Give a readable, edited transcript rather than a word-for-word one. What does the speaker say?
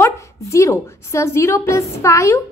What? 0. So 0 plus 5.